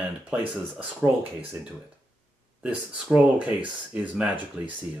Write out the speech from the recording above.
And places a scroll case into it. This scroll case is magically sealed.